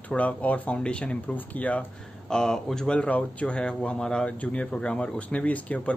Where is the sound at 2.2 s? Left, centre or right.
Centre.